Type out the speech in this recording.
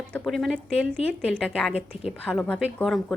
পরিমাণে তেল দিয়ে তেলটাকে আগের থেকে ভালোভাবে গরম করে।